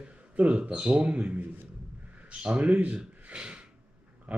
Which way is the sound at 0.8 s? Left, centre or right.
Right.